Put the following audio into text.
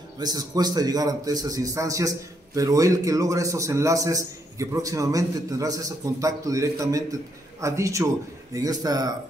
A veces cuesta llegar ante esas instancias, pero él que logra esos enlaces y que próximamente tendrás ese contacto directamente, ha dicho en esta